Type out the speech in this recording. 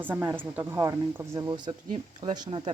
Замерзло так гарненько взялося. Тоді легше на.